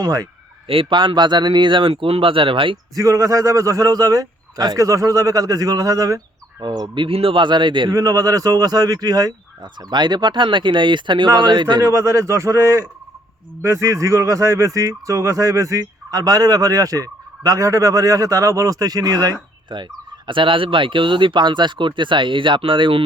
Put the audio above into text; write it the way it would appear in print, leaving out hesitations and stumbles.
হয়। এই পান বাজারে নিয়ে যাবেন কোন বাজারে ভাই? ঝিকরগাছায় যাবে, যশোরেও যাবে। তাই? আজকে যশোর যাবে, কালকে ঝিকরগাছায় যাবে। ও, বিভিন্ন বাজারে দেন? বিভিন্ন বাজারে, চৌগাছায় বিক্রি হয়। আচ্ছা, বাইরে পাঠান নাকি না এই স্থানীয় না, আমার বাজারে দেন? স্থানীয় বাজারে যশোরে বেশি, ঝিকরগাছায় বেশি, চৌগাছায় বেশি। আর বাইরের ব্যাপারী আসে, বাগেরহাটের ব্যাপারী আসে, তারাও বড় এসে নিয়ে যায়। তাই। আচ্ছা রাজীব ভাই, কেউ যদি পান চাষ করতে চায়, এই যে আপনার এই